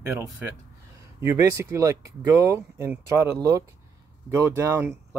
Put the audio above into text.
It'll fit. You basically like go and try to look, go down.